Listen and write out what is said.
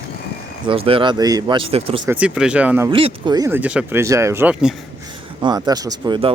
Завжди радий її бачити в Трускавці. Приїжджає вона влітку, іноді ще приїжджає в жовтні. Вона теж розповідала.